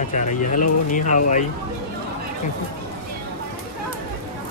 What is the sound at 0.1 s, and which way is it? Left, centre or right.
Speech, left.